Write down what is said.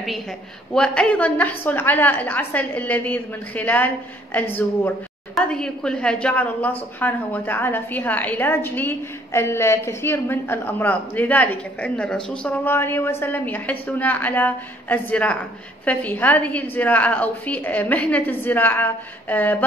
بها، وأيضا نحصل على العسل اللذيذ من خلال الزهور. هذه كلها جعل الله سبحانه وتعالى فيها علاج للكثير من الأمراض. لذلك فإن الرسول صلى الله عليه وسلم يحثنا على الزراعة، ففي هذه الزراعة أو في مهنة الزراعة.